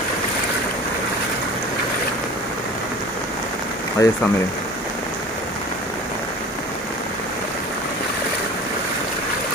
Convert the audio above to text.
Ahí está, miren.